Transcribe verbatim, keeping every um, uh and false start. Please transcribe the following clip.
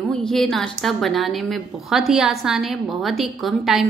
ये नाश्ता बनाने में बहुत ही आसान है, बहुत ही कम टाइम।